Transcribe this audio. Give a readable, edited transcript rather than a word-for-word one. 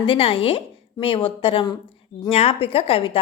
అందినాయి మీ ఉత్తరం, జ్ఞాపిక కవిత.